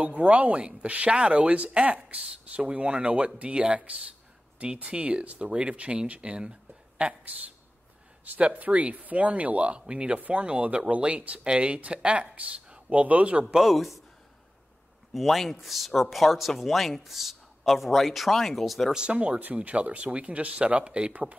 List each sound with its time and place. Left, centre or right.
0.0 s speech: right
5.5 s speech: right
8.4 s speech: right
13.6 s speech: centre
15.1 s speech: centre
19.0 s speech: right